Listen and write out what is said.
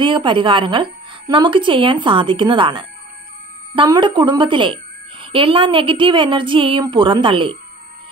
പരിഹാരങ്ങൾ നമുക്ക് ചെയ്യാൻ സാധിക്കുന്നതാണ്. നമ്മുടെ കുടുംബത്തിലെ എല്ലാ നെഗറ്റീവ് എനർജിയെയും പുറന്തള്ളി.